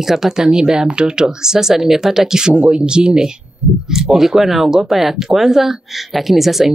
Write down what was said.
Nikapata mimba ya mtoto. Sasa nimepata kifungo ingine. Nilikuwa naogopa ya kwanza, lakini sasa.